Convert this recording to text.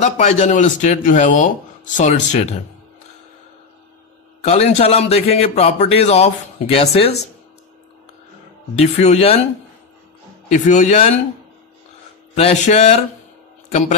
पाई जाने वाले स्टेट जो है वो सॉलिड स्टेट है। कल इंशाल्लाह हम देखेंगे properties of gases, diffusion, effusion, pressure, compression.